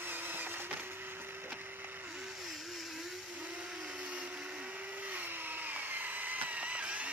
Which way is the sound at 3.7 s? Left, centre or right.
Centre.